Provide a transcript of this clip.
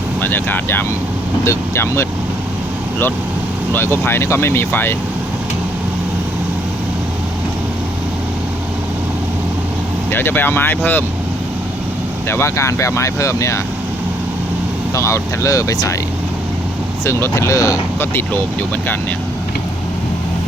บรรยากาศยามดึกยามมืด รถหน่วยกู้ภัยนี่ก็ไม่มีไฟ เดี๋ยวจะไปเอาไม้เพิ่ม แต่ว่าการไปเอาไม้เพิ่มเนี่ย ต้องเอาเทรลเลอร์ไปใส่ ซึ่งรถเทรลเลอร์ก็ติดลมอยู่เหมือนกันเนี่ย